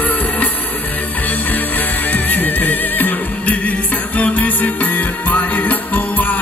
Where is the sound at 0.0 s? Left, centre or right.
Left.